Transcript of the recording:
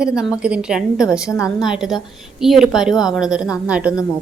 എന്നിട്ട് നമുക്കിതിന്റെ രണ്ട് വശവും നന്നായിട്ടിത് ഈ ഒരു പരുവാവണതൊരു നന്നായിട്ടൊന്ന്.